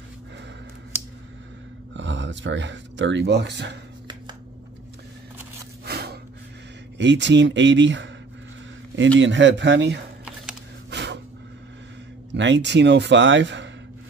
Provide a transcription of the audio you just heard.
That's probably 30 bucks. 1880 Indian head penny. 1905.